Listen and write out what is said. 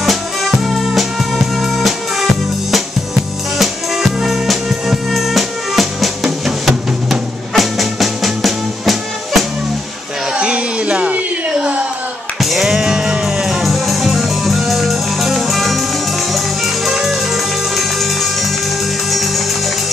Tequila. Bien.